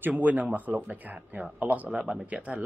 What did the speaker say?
ជាមួយនឹងម៉ាក្លុកដាច់ខាត។ អល់ឡោះសាឡាបានបញ្ជាក់ថា។